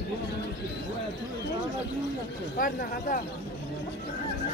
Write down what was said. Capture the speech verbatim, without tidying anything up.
Барна.